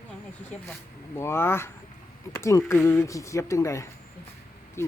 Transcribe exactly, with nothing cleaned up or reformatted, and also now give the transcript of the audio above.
ยังไงขี้เกียจบ่ บ่ กิ้งกือขี้เกียจจังใด